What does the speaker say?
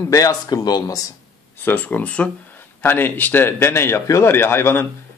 Beyaz kıllı olması söz konusu. Hani işte deney yapıyorlar ya, hayvanın.